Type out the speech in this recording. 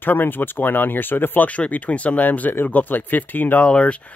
Determines what's going on here. So it'll fluctuate between, sometimes it'll go up to like $15.